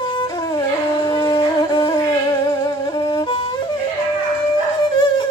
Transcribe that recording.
(no speech)